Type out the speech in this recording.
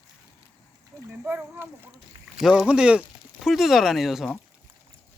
맨발로 하면 야, 근데 풀도 자라네, 여서.